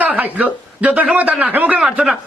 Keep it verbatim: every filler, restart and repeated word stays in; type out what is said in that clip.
তার খাইছিল, যত সময় তার নাকে মুখে মারছো না।